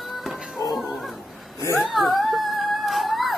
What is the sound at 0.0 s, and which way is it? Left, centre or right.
Music, centre.